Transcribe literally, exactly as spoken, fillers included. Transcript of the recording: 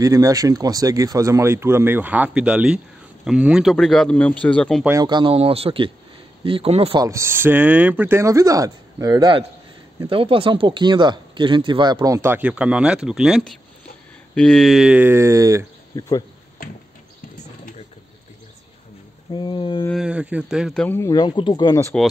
Vira e mexe a gente consegue fazer uma leitura meio rápida ali. Muito obrigado mesmo por vocês acompanharem o canal nosso aqui. E como eu falo, sempre tem novidade, não é verdade? Então eu vou passar um pouquinho da que a gente vai aprontar aqui o caminhonete do cliente. E... O que foi? É, aqui tem até um, já um cutucando nas costas.